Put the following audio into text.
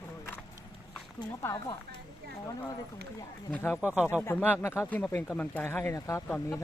ถุงกระเป๋าบอกอ๋อนึกว่าเป็นถุงขยะ นะครับ ก็ขอขอบคุณมากนะครับที่มาเป็นกำลังใจให้นะครับ ตอนนี้